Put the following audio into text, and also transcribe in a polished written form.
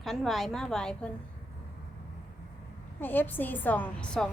ขันหวายมาไหวเพิ่น ให้ FC ส่องส่อง